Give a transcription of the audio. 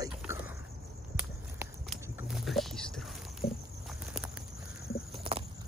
Ay, cabrón. Aquí como un registro.